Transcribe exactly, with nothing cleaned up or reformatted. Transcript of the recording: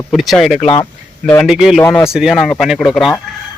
பிடிச்சா எடுக்கலாம். இந்த வண்டிக்கு லோன் வசதியும் நாங்கள் பண்ணி கொடுக்குறோம்.